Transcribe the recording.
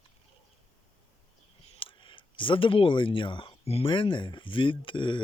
Задоволення у мене від